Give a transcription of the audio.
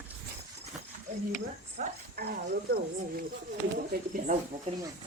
હવે તો હું પેલા ઊભો કરી.